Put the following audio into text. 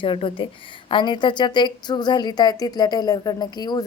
Shirt होते. आणि त्याच्यात एक चूक झाली त्या तिथल्या टेलरकडनं की.